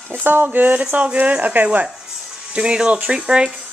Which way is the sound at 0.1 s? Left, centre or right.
Right.